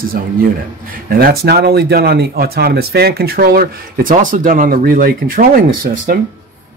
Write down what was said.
Own unit. And that's not only done on the autonomous fan controller, it's also done on the relay controlling the system.